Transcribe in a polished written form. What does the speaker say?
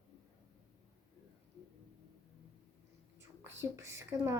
Çok yapışkan.